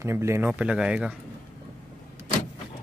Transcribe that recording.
अपने बलेनो पे लगाएगा।